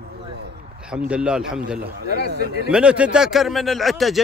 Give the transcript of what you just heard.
الحمد لله الحمد لله. منو تتذكر من العتج؟